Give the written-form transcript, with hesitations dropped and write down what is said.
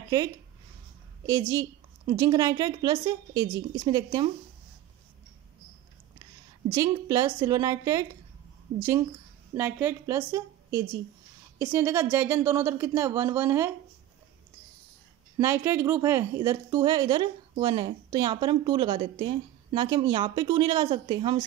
Nitrate Ag, zinc nitrate plus Ag। इसमें देखते हैं हम zinc plus silver nitrate, zinc nitrate plus Ag। इसमें देखा Zn दोनों तरफ कितना है, 1 1 है, नाइट्रेट ग्रुप है, इधर 2 है इधर 1 है, तो यहाँ पर हम 2 लगा देते हैं, ना कि हम यहाँ पे 2 नहीं लगा सकते, हम।